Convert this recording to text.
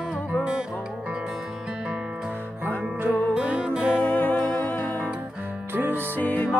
Over home. I'm going there to see my.